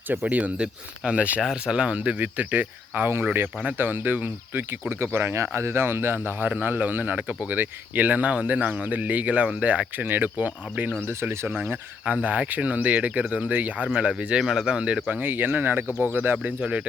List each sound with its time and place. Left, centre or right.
0.1 s speech: right
4.9 s speech: right
10.1 s speech: right
11.0 s speech: right
12.0 s speech: right
13.8 s speech: centre
14.4 s speech: centre
15.2 s speech: right
15.9 s speech: left
16.1 s speech: right